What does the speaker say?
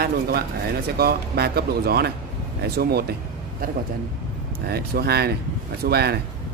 Luôn các bạn. Đấy, nó sẽ có 3 cấp độ gió này. Đấy, số 1 này, tắt quạt chân. Đấy, số 2 này và số 3 này.